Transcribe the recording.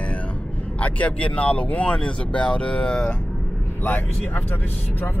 I kept getting all the warnings about like you see after this traffic.